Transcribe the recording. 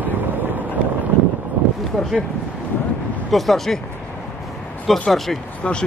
Кто старший? Кто старший? Кто старший? Старший.